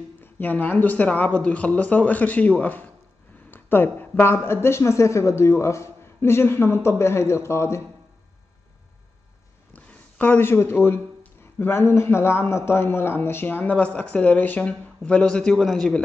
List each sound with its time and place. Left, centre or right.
0.2 s a man's voice: left
9.8 s a man's voice: centre